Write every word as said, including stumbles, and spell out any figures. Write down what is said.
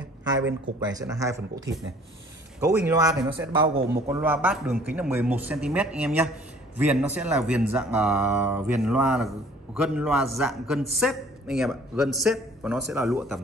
Hai bên cục này sẽ là hai phần gỗ thịt này. Cấu hình loa thì nó sẽ bao gồm một con loa bass đường kính là mười một xăng ti mét anh em nhé. Viền nó sẽ là viền dạng uh, viền loa là gân loa dạng gân xếp anh em ạ, gân xếp, và nó sẽ là lụa tẩm.